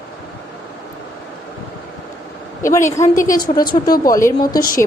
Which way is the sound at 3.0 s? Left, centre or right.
Left.